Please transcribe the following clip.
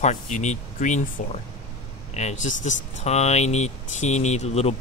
Part you need green for. And it's just this tiny, teeny little